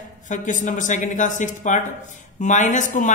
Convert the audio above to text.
Question number second का sixth part, minus को।